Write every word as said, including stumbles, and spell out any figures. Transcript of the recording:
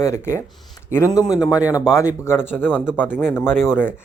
இருக்குது. இருந்தும் இந்த மாதிரியான பாதிப்பு கிடச்சது வந்து பார்த்திங்கன்னா இந்த மாதிரி ஒரு.